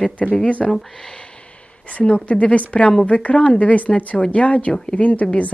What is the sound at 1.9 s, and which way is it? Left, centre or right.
A woman's voice, left.